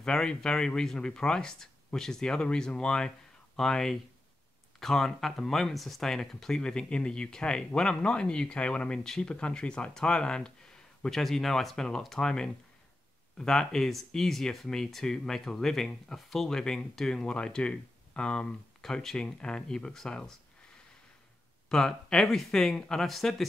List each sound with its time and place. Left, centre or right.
0.0 s speech: centre
11.1 s speech: centre
21.6 s speech: centre